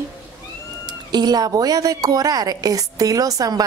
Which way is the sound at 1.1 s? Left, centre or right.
Right.